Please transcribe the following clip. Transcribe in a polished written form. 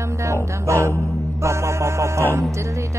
Bum, bum, bum, bum, bum, bum.